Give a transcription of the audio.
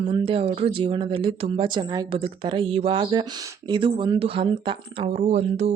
ಮುಂದೆ ಅವರು ಜೀವನದಲ್ಲಿ ತುಂಬ ಚೆನ್ನಾಗಿ ಬದುಕ್ತಾರೆ. ಇವಾಗ ಇದು ಒಂದು ಹಂತ, ಅವರು ಒಂದು.